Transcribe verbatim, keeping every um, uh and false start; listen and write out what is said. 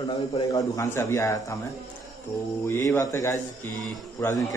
करना भी पड़ेगा। और दुकान से अभी आया था मैं, तो यही बात है गाइज कि पूरा दिन।